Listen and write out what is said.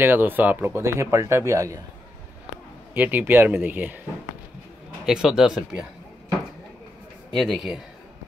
दोस्तों आप लोग को देखिए पलटा भी आ गया। ये TPR में देखिए 110 रुपया। ये देखिए।